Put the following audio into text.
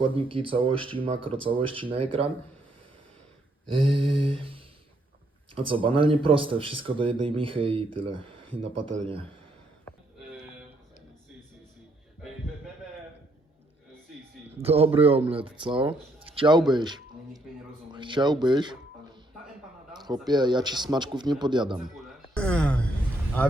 Składniki całości, makro całości na ekran. A co, banalnie proste, wszystko do jednej michy i tyle. I na patelnię. Dobry omlet, co? Chciałbyś. Chciałbyś? Chłopie, ja ci smaczków nie podjadam. A